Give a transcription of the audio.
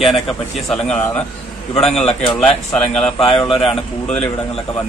ാനൊക്കെ പറ്റിയ സ്ഥലങ്ങളാണ് ഇവിടങ്ങളിലൊക്കെയുള്ള സ്ഥലങ്ങൾ. പ്രായമുള്ളവരാണ് കൂടുതൽ ഇവിടങ്ങളിലൊക്കെ വന്ന്.